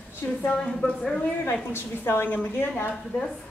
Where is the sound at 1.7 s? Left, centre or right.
Left.